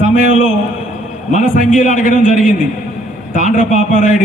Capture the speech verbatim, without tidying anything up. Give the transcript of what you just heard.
సమయంలో మన సంఘీలు అడగడం జరిగింది, తాండ్ర పాపారాయుడు.